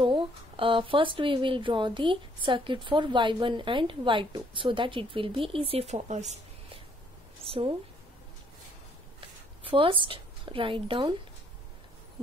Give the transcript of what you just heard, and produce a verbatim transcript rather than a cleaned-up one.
So uh, first we will draw the circuit for Y one and Y two so that it will be easy for us. So first write down.